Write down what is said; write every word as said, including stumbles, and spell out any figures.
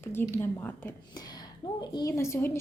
Подібне мати. Ну і на сьогодні.